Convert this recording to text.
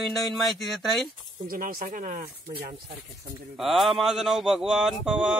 नवीन नवीन माहिती देत राहील. तुमचं नाव सांगा ना, म्हणजे आमच्यासारखे समजेल. हा, माझं नाव भगवान पवार.